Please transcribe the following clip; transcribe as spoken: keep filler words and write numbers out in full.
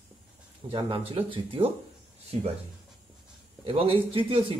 যার নাম ছিল তৃতীয় শিবাজি। এবং এই তৃতীয়।